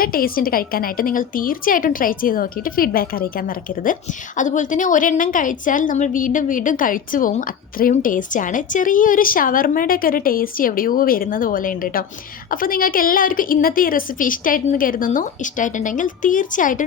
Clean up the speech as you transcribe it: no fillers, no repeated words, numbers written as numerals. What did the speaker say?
ടേസ്റ്റിന്റെ കഴിക്കാനായിട്ട് നിങ്ങൾ തീർച്ചയായിട്ടും ട്രൈ ചെയ്ത് നോക്കിയിട്ട് ഫീഡ്ബാക്ക് അറിയിക്കാൻ മറക്കരുത്. അതുപോലെ തന്നെ ഒരെണ്ണം കഴിച്ചാൽ നമ്മൾ വീണ്ടും വീണ്ടും കഴിച്ചു പോകും, അത്രയും ടേസ്റ്റാണ്. ചെറിയൊരു ഷവർമ്മയുടെ ഒക്കെ ഒരു ടേസ്റ്റ് എവിടെയോ വരുന്നത് പോലെ ഉണ്ട് കേട്ടോ. അപ്പോൾ നിങ്ങൾക്ക് എല്ലാവർക്കും ഇന്നത്തെ ഈ റെസിപ്പി ഇഷ്ടമായിട്ടെന്ന് കരുതുന്നു. ഇഷ്ടമായിട്ടുണ്ടെങ്കിൽ തീർച്ചയായിട്ടും.